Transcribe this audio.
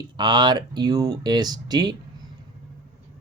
TRUST।